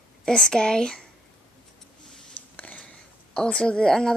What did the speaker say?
This guy. Also, another.